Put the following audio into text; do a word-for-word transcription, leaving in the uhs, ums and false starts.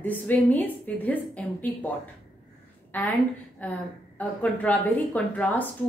This way means with his empty pot. And uh, a contra very contrast to.